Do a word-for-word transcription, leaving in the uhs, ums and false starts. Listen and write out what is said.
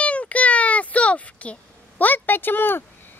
Совки. Вот почему.